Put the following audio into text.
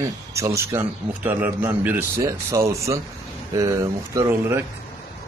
Çalışkan muhtarlarından birisi sağ olsun, muhtar olarak.